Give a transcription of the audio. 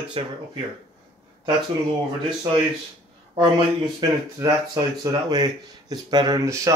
Lightsaber up here. That's going to go over this side, or I might even spin it to that side so that way it's better in the shot.